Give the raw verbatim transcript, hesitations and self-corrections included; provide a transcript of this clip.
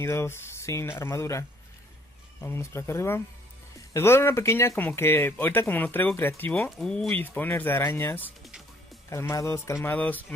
Sin armadura. Vámonos para acá arriba. Les voy a dar una pequeña como que ahorita como no traigo creativo. Uy, spawners de arañas. Calmados, calmados.